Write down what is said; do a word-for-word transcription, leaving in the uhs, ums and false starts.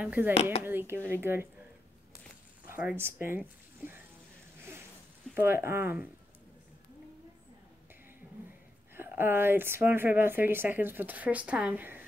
Because I didn't really give it a good hard spin. But, um, uh, it spun for about thirty seconds, but the first time